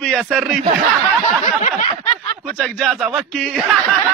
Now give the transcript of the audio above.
Serri. Kuchak jaza wakki.